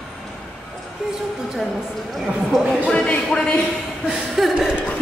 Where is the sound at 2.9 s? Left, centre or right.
Left.